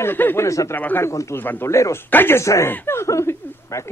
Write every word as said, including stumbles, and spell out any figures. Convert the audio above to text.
No te pones a trabajar con tus bandoleros? ¡Cállese!